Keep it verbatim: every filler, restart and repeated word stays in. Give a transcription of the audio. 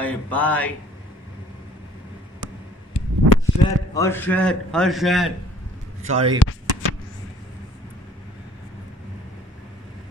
Bye. Shit, oh shit, oh shit. Sorry.